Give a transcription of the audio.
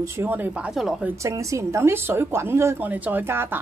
柱我哋擺咗落去蒸先，等啲水滾咗，我哋再加蛋。